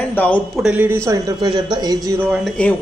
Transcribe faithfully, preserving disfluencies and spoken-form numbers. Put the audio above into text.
The output L E Ds are interfaced at the A zero and A one.